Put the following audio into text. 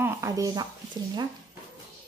அதே தான், சரிங்களா?